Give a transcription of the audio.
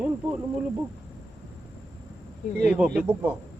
Ayun po, lumulubog. Sige, Sige po, lubog mo.